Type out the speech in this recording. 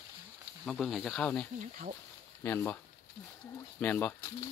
มาเบิ่งให้จะเข้าเนี่ย แม่นหยังเฒ่า แม่นบ่ แม่นบ่